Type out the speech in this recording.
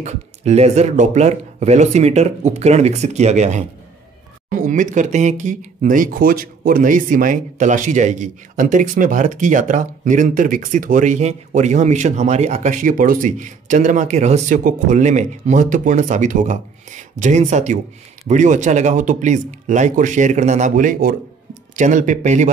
एक laser Doppler velocimeter उपकरण विकसित किया गया है। हम उम्मीद करते हैं कि नई खोज और नई सीमाएं तलाशी जाएगी। अंतरिक्ष में भारत की यात्रा निरंतर विकसित हो रही है और यह मिशन हमारे आकाशीय पड़ोसी चंद्रमा के रहस्य को खोलने में महत्वपूर्ण साबित होगा। जय हिंद साथियों, वीडियो अच्छा लगा हो तो प्लीज़ लाइक और शेयर करना ना भूलें और चैनल पे पहली बार।